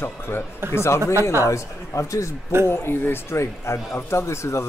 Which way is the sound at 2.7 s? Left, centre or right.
Left.